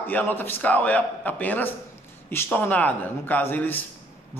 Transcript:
E a nota fiscal é apenas estornada. No caso, eles